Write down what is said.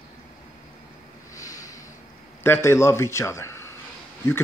That they love each other. You can